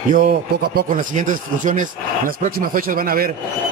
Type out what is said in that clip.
Yo poco a poco en las siguientes funciones, en las próximas fechas van a ver.